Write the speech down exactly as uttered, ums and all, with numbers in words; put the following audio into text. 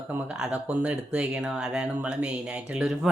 നമുക്ക് അതൊക്കെ ഒന്ന് എടുത്ത് വയ്ക്കണം. അതാണ് നമ്മളെ മെയിനായിട്ടുള്ളൊരു.